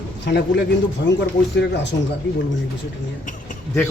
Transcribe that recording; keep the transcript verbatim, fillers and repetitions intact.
খানাকুলে কিন্তু ভয়ঙ্কর পরিস্থিতির একটা আশঙ্কা, কি বলবেন এই বিষয়টা নিয়ে? দেখুন।